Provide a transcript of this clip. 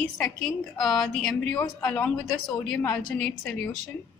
Secking the embryos along with the sodium alginate solution.